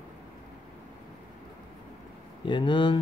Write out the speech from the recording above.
얘는